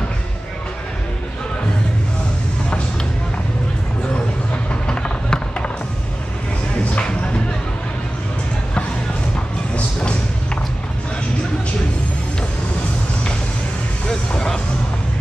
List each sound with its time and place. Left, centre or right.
4.8 s run: left
6.8 s music: left
9.9 s a sound: left
14.0 s music: left